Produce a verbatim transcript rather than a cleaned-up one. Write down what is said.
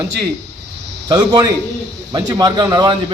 మంచి చదువుకొని మంచి మార్గాన్ని నడవాలని చెప్పి.